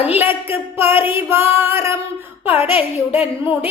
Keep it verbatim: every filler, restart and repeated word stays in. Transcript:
பல்லக்கு பரிவாரம் படையுடன் முடி.